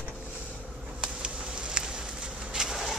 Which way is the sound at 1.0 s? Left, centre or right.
Right.